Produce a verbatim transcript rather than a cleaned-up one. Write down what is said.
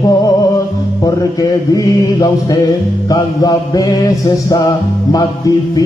Porque diga usted, cada vez está más difícil.